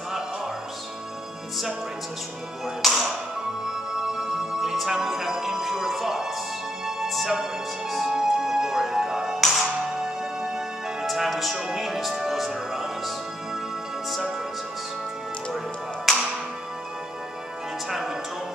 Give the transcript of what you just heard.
Not ours, it separates us from the glory of God. Anytime we have impure thoughts, it separates us from the glory of God. Anytime we show meanness to those that are around us, it separates us from the glory of God. Anytime we don't